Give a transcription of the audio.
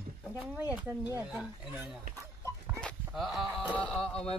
你看我也蒸，你也蒸。